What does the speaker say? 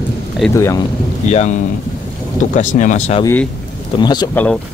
Itu yang tugasnya Mas Sawi, termasuk kalau